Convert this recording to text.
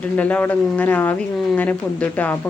ഉണ്ടല്ലോ അവിടെ ഇങ്ങനെ ആവി ഇങ്ങനെ പൊന്തിട്ടോ. അപ്പം.